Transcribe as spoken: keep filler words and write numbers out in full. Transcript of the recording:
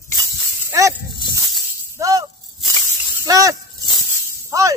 एक, दो, क्लास।